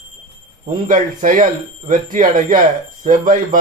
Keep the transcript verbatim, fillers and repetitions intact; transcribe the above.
உங்கள் செயல் வெற்றியடைய செவ்வாய்.